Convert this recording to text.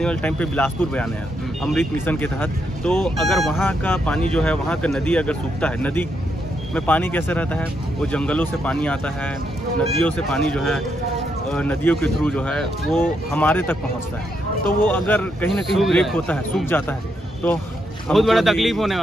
वाले टाइम पे बिलासपुर बयान है अमृत मिशन के तहत। तो अगर वहाँ का पानी जो है, वहाँ का नदी अगर सूखता है, नदी में पानी कैसे रहता है, वो जंगलों से पानी आता है, नदियों से पानी जो है, नदियों के थ्रू जो है वो हमारे तक पहुँचता है। तो वो अगर कहीं ना कहीं ब्रेक होता है, सूख जाता है, तो बहुत बड़ा तकलीफ होने।